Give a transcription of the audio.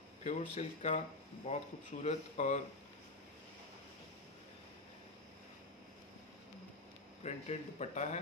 Pure silk का बहुत खूबसूरत और प्रिंटेड दुपट्टा है।